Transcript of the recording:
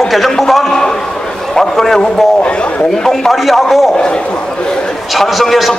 개정법안 박근혜 후보 공동 발의하고 찬성해서.